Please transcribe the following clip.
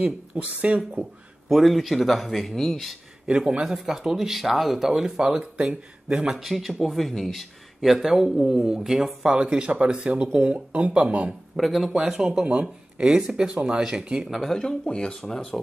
O Senku, por ele utilizar verniz, ele começa a ficar todo inchado e tal, ele fala que tem dermatite por verniz. E até o Gen fala que ele está parecendo com o Anpanman. Para quem não conhece o Anpanman, é esse personagem aqui. Na verdade eu não conheço, né? Eu só